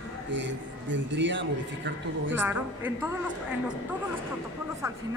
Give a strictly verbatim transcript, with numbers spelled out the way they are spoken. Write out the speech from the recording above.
Eh, ¿Vendría a modificar todo esto? Claro, en todos los, en los, todos los protocolos al final.